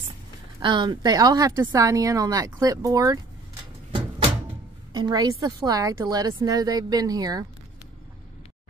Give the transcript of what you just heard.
They all have to sign in on that clipboard and raise the flag to let us know they've been here.